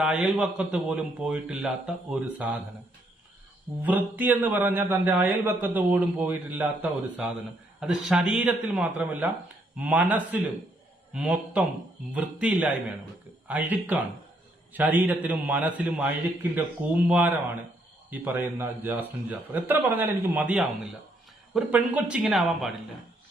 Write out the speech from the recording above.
അയൽവക്കത്ത് പോലും പോയിട്ടില്ലാത്ത ഒരു സാധനം. വൃത്തി എന്ന് പറഞ്ഞാൽ തന്റെ അയൽവക്കത്ത് പോലും പോയിട്ടില്ലാത്ത ഒരു സാധനം. അത് ശരീരത്തിൽ മാത്രമല്ല മനസ്സിലും മൊത്തം വൃത്തിയില്ലായ്മയാണ് അവൾക്ക്. അഴുക്കാണ് ശരീരത്തിലും മനസ്സിലും അഴുക്കിന്റെ കൂമ്പാരമാണ് ഈ പറയുന്ന ജാസ്മിൻ ജാഫർ. എത്ര പറഞ്ഞാലും എനിക്ക് മതിയാവുന്നില്ല. ഒരു പെൺകൊച്ചിങ്ങനെ ആവാൻ പാടില്ല.